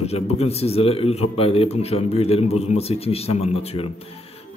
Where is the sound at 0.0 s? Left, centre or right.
Left.